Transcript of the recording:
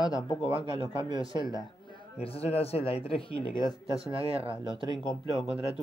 Tampoco bancan los cambios de celda. Ingresás a una celda, hay tres giles que te hacen la guerra, los tres en complot en contra.